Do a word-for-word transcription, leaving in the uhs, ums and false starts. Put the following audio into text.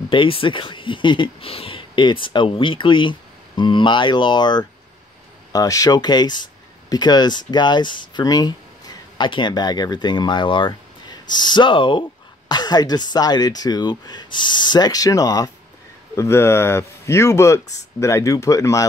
Basically, it's a weekly Mylar uh, showcase because, guys, for me, I can't bag everything in Mylar. So I decided to section off the few books that I do put in my